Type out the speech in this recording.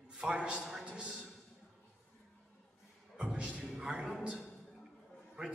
Firestarters, published in Ireland.